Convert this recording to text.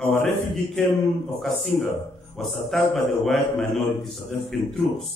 Our refugee camp of Cassinga was attacked by the white minority South African troops.